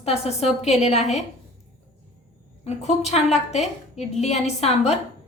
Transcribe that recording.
असं सर्व केलेलं आहे आणि खूप छान लागते इडली आणि सांबर.